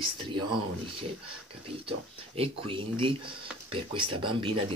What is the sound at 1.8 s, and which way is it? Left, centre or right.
Speech, centre.